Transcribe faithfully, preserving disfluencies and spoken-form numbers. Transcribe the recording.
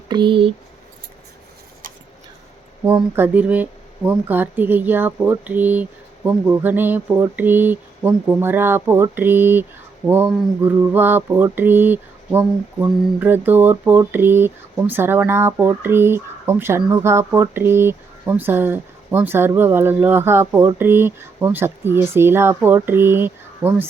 போற்றி. ஓம் கதிர்வே ஓம் கார்த்திகையா போற்றி. ஓம் குகனே போற்றி. ஓம் குமரா போற்றி. ஓம் குருவா போற்றி. ஓம் குன்றத்தூர் போற்றி. ஓம் சரவணா போற்றி. ஓம் சண்முகா போற்றி. ஓம் ச ஓம் சர்வ வலலோகா போற்றி. ஓம் சத்தியசீலா போற்றி. ஓம்.